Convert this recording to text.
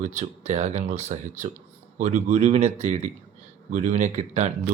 ത്യാഗങ്ങൾ സഹിച്ചു. ഒരു ഗുരുവിനെ തേടി, ഗുരുവിനെ കിട്ടാൻ.